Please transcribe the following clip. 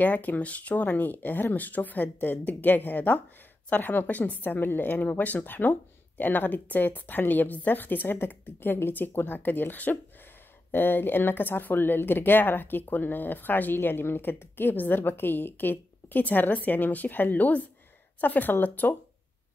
كاع كيما شفتوا راني هرمشتو في هاد الدقاق هذا. صراحة ما بغيتش نستعمل، يعني ما بغيتش نطحنو لأن غادي تطحن ليا بزاف. خديت غير داك الدقاق اللي تيكون هكا ديال الخشب، لأن كتعرفوا الكركاع راه كيكون fragile، يعني ملي كدقيه بالزربه كيتهرس، يعني ماشي بحال اللوز. صافي خلطته.